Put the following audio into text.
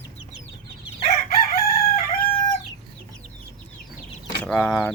Saka.